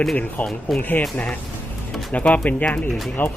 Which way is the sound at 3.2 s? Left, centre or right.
Left.